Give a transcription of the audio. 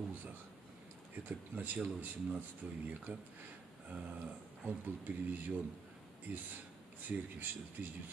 Узах. Это начало XVIII века. Он был перевезен из церкви в